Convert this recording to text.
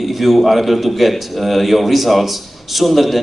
If you are able to get your results sooner than